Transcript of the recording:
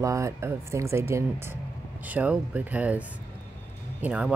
Lot of things I didn't show because, you know, I